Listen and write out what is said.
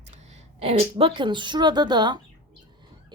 Evet, bakın şurada da.